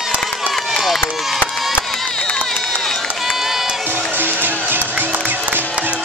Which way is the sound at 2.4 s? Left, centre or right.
Centre.